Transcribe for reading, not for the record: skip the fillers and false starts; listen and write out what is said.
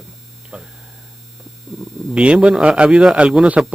Bien, bueno, ha habido algunos apoyos.